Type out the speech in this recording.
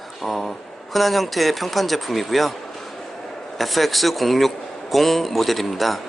흔한 형태의 평판 제품이고요. FX060 모델입니다.